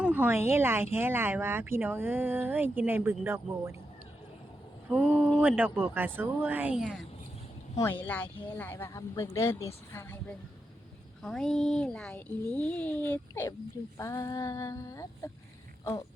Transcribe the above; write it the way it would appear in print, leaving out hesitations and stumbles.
หอยหลายแท้หลายว่าพี่น้องเอ้ย อยู่ในบึงดอกบัวนี่ พู้น ดอกบัวก็สวยงาม หอยหลายแท้หลายว่า เบิ่งเด้อ เดี๋ยวสิพาให้เบิ่ง หอยหลายอีหลี เต็มอยู่ ป๊าด โอ้